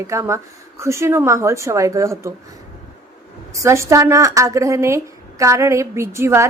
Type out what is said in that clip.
પાલિકામાં ખુશીનો માહોલ છવાઈ ગયો હતો. સ્વચ્છતાના આગ્રહને કારણે બીજી વાર.